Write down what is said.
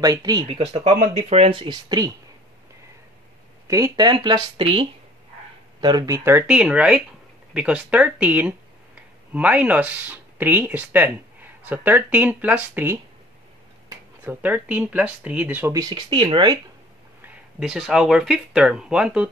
By 3, because the common difference is 3. Okay, 10 plus 3, that would be 13, right? Because 13 minus 3 is 10. So 13 plus 3, this will be 16, right? This is our fifth term. 1, 2,